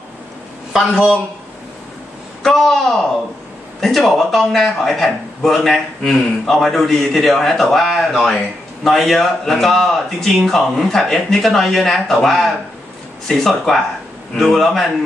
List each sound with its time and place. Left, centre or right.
2.4 s a man's voice: centre